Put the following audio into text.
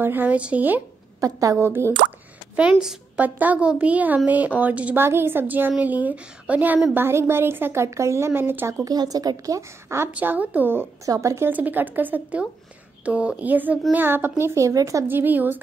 और हमें चाहिए पत्ता गोभी। फ्रेंड्स, पत्ता गोभी हमें और जो बाकी की सब्जियां हमने ली हैं उन्हें हमें बारीक बारीक सा कट कर लेना। मैंने चाकू के हेल्प से कट किया, आप चाहो तो चॉपर के हेल्प से भी कट कर सकते हो। तो ये सब में आप अपनी फेवरेट सब्जी भी यूज़।